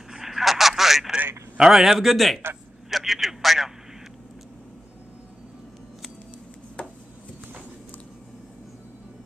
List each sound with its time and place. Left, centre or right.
0.1 s telephone: centre
1.6 s speech: centre
6.8 s a sound: centre